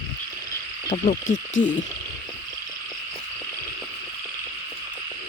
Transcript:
กับลูกกิกกี้